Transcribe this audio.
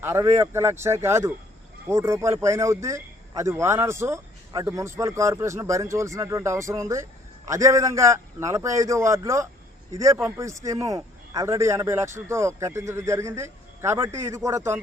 61 లక్ష కాదు, కోటి రూపాయల పైన అవుద్ది. అది ఓనర్సు అటు మున్సిపల్ కార్పొరేషన్ భరించవలసినటువంటి అవసరం ఉంది. అదేవిధంగా 45వ వార్డులో ఇదే pumping scheme already 80 లక్షలతో కట్టించడం జరిగింది. కాబట్టి ఇది కూడా తొందర.